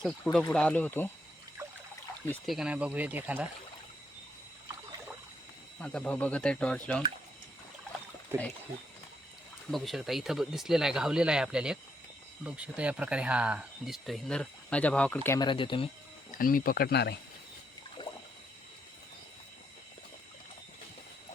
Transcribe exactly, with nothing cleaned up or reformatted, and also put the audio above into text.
असंच पुढं पुढं आलो होतो, दिसते का नाही बघूयात एखादा. माझा भाऊ बघत आहे टॉर्च लावून. आहे. बघू शकता, इथं ब- दिसलेला आहे, घावलेला आहे आपल्याला एक. बघू शकता या प्रकारे हा दिसतोय. जर माझ्या भावाकडे कॅमेरा देतो मी आणि मी पकडणार आहे.